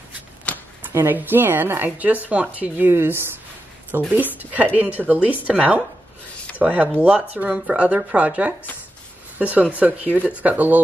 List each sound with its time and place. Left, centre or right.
0.5 s a sound: centre
0.9 s speech: right
4.4 s speech: centre